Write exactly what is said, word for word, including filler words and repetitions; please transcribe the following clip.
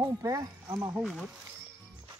Um pé, amarrou o outro.